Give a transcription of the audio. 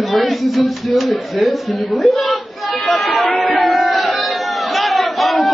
Racism still exists. Can you believe it?